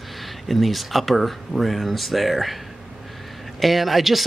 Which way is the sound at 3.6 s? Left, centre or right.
Centre.